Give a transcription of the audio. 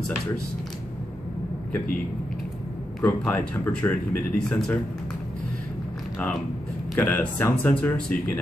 Sensors. Get the GrovePi temperature and humidity sensor. Got a sound sensor, so you can